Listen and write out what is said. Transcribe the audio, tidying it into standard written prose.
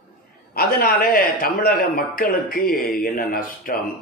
அதனால தமிழக மக்களுக்கு என்ன நஷ்டம்?